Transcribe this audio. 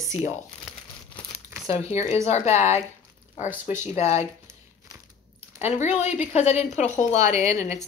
Seal. So here is our bag, our Squishy bag. And really, because I didn't put a whole lot in and it's